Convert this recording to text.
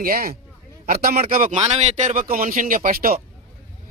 ಅರ್ಥ ಮಾಡ್ಕೋಬೇಕು, ಮಾನವೀಯತೆ ಇರ್ಬೇಕು ಮನುಷ್ಯನ್ಗೆ ಫಸ್ಟು.